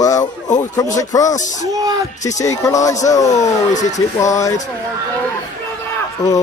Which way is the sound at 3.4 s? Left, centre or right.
Left.